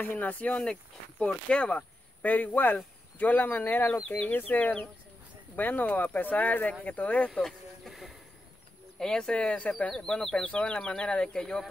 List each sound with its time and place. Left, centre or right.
0.0 s speech: left
7.4 s a sound: centre
9.0 s speech: centre